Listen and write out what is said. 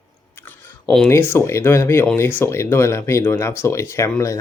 องค์นี้สวยด้วยนะพี่องค์นี้สวยด้วยนะพี่ดูนับสวยแชมป์เลย